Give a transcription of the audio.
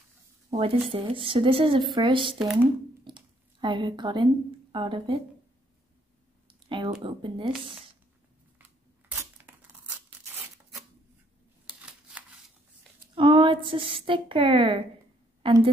What is this? So this is the first thing I've gotten out of it. I will open this. Oh, it's a sticker! And this